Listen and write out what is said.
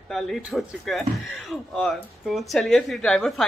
इतना लेट हो चुका है। और तो चलिए फिर ड्राइवर।